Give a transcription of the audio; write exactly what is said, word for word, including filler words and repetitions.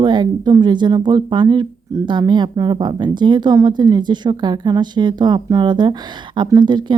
একদম রিজনেবল পানির দামে আপনারা পাবেন। যেহেতু আমাদের নিজস্ব কারখানা, সেহেতু আপনারা আপনাদেরকে।